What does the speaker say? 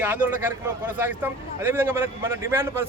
ఆందోళన కార్యక్రమం కొనసాగిస్తాం. అదేవిధంగా మన డిమాండ్.